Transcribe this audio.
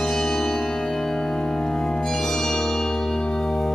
(no speech)